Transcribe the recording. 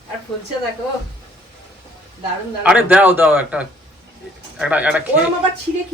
আর ফুলছে দেখো, দারুণ দারুণ। আরে দাও দাও একটা একটা একটা খেয়ে। ওরম আবার ছিঁড়ে।